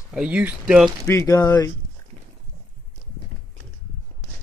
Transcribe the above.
Are you stuck, big guy?